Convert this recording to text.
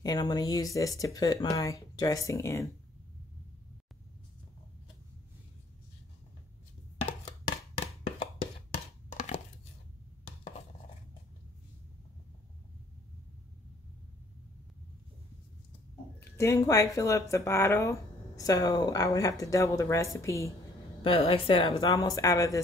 And I'm going to use this to put my dressing in. Didn't quite fill up the bottle, so I would have to double the recipe. But like I said, I was almost out of this.